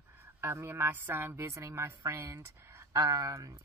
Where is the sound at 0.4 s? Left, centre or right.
Right.